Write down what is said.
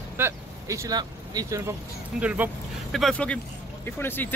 But he's doing that, he's doing a vlog, I'm doing a vlog. We're both vlogging. If you want to see